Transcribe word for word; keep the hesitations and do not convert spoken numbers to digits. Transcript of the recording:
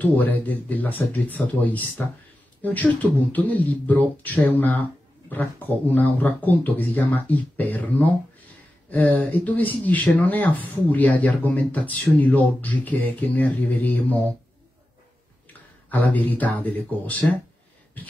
De, della saggezza taoista. E a un certo punto nel libro c'è una racco- una, un racconto che si chiama Il Perno, eh, e dove si dice: non è a furia di argomentazioni logiche che noi arriveremo alla verità delle cose, perché